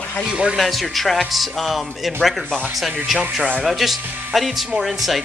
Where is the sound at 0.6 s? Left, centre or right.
Centre.